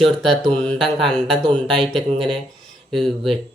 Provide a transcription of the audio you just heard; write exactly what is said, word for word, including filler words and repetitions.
കൊടുത്ത തുണ്ടം കണ്ടം തുണ്ടായിട്ടൊക്കെ ഇങ്ങനെ.